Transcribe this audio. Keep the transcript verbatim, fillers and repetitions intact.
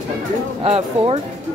Uh, four.